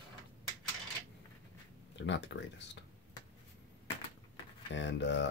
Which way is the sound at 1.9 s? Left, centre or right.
Left.